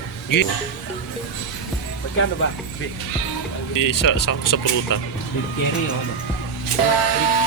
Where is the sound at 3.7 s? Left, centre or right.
Left.